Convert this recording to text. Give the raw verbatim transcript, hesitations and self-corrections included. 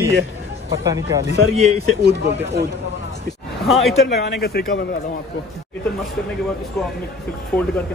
है पता नहीं क्या। सर ये इसे ऊद बोलते हैं, ऊद। हाँ, इत्र लगाने का तरीका मैं बताता हूँ आपको। इत्र मस्त करने के बाद इसको आपने फोल्ड करके।